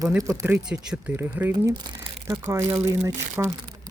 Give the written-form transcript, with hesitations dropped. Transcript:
Вони по 34 гривні. Така ялиночка.